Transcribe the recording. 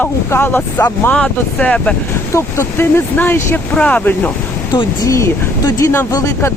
Гукала сама до себе. Тобто ти не знаєш, як правильно. Тоді нам велика.